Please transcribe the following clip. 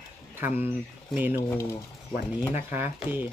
ทำเมนูวันนี้นะคะที่